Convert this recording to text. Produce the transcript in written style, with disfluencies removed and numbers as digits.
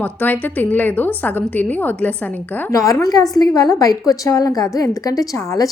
మొత్తం అయితే తినలేదు, సగం తిని వదిలేసాను. ఇంకా నార్మల్గా అసలు ఇవాళ బయటకు వచ్చేవాళ్ళం కాదు, ఎందుకంటే చాలా.